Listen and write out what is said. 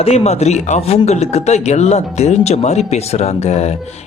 அதே மாதிரி அவங்களுக்கு தான் எல்லாம் தெரிஞ்ச மாதிரி பேசுறாங்க.